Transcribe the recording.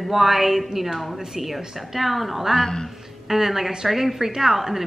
Why, you know, the CEO stepped down, all that. And then like I started getting freaked out, and then